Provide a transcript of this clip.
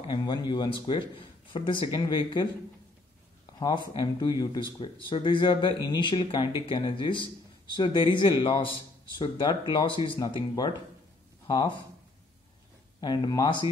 M1 U1 square. For the second vehicle, half M2 U2 square. So these are the initial kinetic energies. So there is a loss. So that loss is nothing but half, and mass